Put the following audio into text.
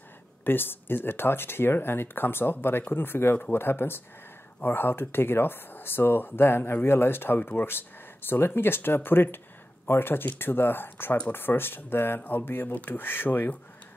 Piece is attached here and it comes off, but I couldn't figure out what happens or how to take it off. So then I realized how it works. So let me just put it or attach it to the tripod first, then I'll be able to show you.